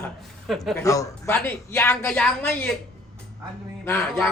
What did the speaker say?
เอา บัดนี้ยางก็ยางไม่อีก นะยาง